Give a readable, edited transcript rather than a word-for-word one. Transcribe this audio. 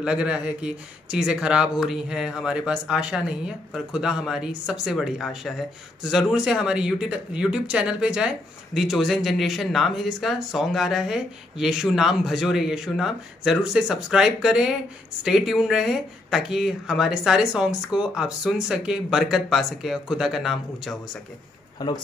लग रहा है कि चीज़ें ख़राब हो रही हैं, हमारे पास आशा नहीं है, पर खुदा हमारी सबसे बड़ी आशा है। तो ज़रूर से हमारी यूट्यूब चैनल पे जाएं, दी चोजन जनरेशन नाम है जिसका, सॉन्ग आ रहा है यीशु नाम भजो रे यीशु नाम। ज़रूर से सब्सक्राइब करें, स्टे ट्यून रहें, ताकि हमारे सारे सॉन्ग्स को आप सुन सकें, बरकत पा सकें और खुदा का नाम ऊंचा हो सके। हनोक।